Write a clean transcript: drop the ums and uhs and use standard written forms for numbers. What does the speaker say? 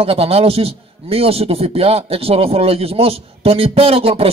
Κατανάλωσης, μείωση του ΦΠΑ, εξορθολογισμός των υπέρογκων.